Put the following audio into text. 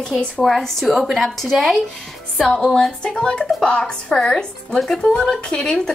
Case for us to open up today. So let's take a look at the box first. Look at the little kitty with the